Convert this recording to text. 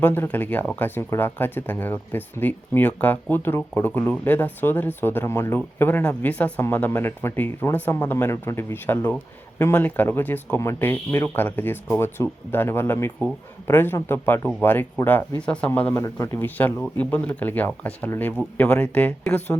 ఇబ్బందులు కలిగే అవకాశం కూడా ఖచ్చితంగా కనిపిస్తుంది. మీ యొక్క కూతురు, కొడుకులు లేదా సోదరి సోదరమణులు ఎవరైనా వీసా సంబంధమైనటువంటి, రుణ సంబంధమైనటువంటి విషయాల్లో మిమ్మల్ని కలుగజేసుకోమంటే మీరు కలగజేసుకోవచ్చు. దానివల్ల మీకు ప్రయోజనంతో పాటు వారికి కూడా వీసా సంబంధమైనటువంటి విషయాల్లో ఇబ్బందులు కలిగే అవకాశాలు లేవు. ఎవరైతే ఇక సొంత